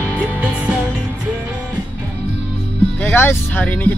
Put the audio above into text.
Kita saling cerita. Oke guys, hari ini kita